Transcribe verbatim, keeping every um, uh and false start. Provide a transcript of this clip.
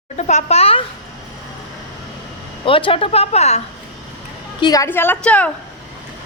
ছোট পাপা, ও ছোট পাপা, কি গাড়ি চালাচ্ছ?